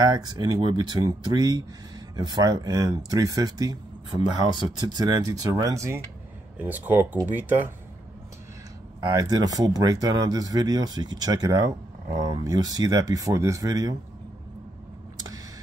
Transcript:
Packs anywhere between 3 and 5 and 350 from the house of Terenzi Terenzi, and it's called Cubita. I did a full breakdown on this video, so you can check it out. You'll see that before this video.